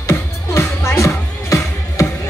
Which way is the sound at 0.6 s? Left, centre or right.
Left.